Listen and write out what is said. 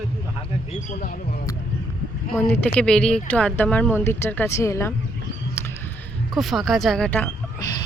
মন্দির থেকে বেরিয়ে একটু আদ্যামার মন্দিরটার কাছে এলাম। খুব ফাঁকা জায়গাটা।